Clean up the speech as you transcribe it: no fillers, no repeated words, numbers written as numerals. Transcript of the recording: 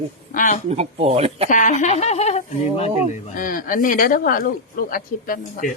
อ้าว ยกโป้เลย ค่ะ อันนี้มาจังได๋บัด เออ อันนี้เดี๋ยวพ่อ ลูกอัดคลิปแป๊บนึงพ่อ